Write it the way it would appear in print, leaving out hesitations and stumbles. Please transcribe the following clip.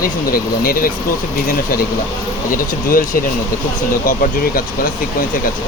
সুন্দর এগুলো নেটের এক্সক্লুসিভ ডিজাইনের শাড়িগুলো। যেটা হচ্ছে ডুয়েল শেডের মধ্যে খুব সুন্দর কপার জরির কাজ করা, সিকোয়েন্সের কাজ।